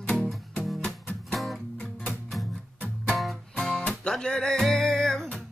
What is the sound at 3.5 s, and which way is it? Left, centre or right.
Music, centre.